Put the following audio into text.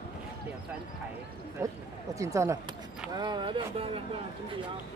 两三台。我紧张了。来来来，亮灯亮灯，准备啊！